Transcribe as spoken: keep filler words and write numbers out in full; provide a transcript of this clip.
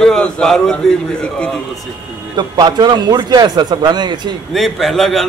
और पार्वती भी सीखती थी। वो सीखती थी। तो पांचवा मूड क्या है सर? सब गाने अच्छी? नहीं, पहला गाना।